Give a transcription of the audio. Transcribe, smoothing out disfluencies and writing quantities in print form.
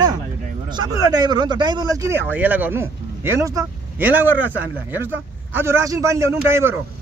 सबै ड्राइभर हो नि त। ड्राइभरलाई किन हेला गर्नु? हेर्नुहोस् त, हेला गरिरहेको छ हामीलाई। हेर्नुहोस् त, आज रासिन पानी ल्याउनु ड्राइभर हो।